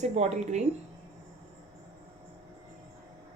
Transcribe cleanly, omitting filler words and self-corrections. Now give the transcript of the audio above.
Bottle green.